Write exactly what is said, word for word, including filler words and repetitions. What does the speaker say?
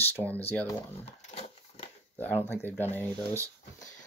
Storm is the other one. But I don't think they've done any of those.